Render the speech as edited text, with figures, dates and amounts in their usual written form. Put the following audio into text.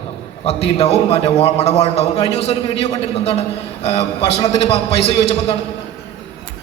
കത്തി ഉണ്ടാവും, മറ്റേ മടവാളുണ്ടാവും. കഴിഞ്ഞ ദിവസം ഒരു വീഡിയോ കണ്ടിരുന്നു. എന്താണ്, ഭക്ഷണത്തിന് പൈസ ചോദിച്ചപ്പോൾ എന്താണ്?